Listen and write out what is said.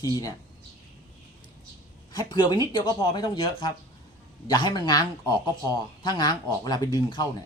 เนี่ย ให้เผื่อไปนิดเดียวก็พอไม่ต้องเยอะครับ อย่าให้มันง้างออกก็พอ ถ้าง้างออกเวลาไปดึงเข้าเนี่ย